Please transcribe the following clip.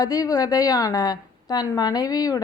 பதிவிரதையான தன் மனைவியுடன்.